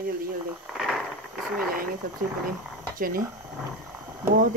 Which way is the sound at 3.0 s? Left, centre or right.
Right.